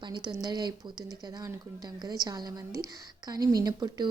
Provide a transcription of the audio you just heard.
పని తొందరగా అయిపోతుంది కదా అనుకుంటాం కదా చాలామంది. కానీ మినపొట్టు.